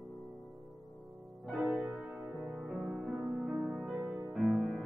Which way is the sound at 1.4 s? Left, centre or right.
Centre.